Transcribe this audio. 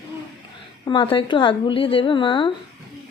মাথায় একটু হাত বুলিয়ে দেবে মা?